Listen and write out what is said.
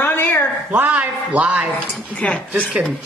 On air, live, live. Okay, just kidding.